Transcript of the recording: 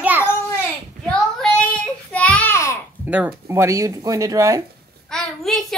What are you going to drive? I wish.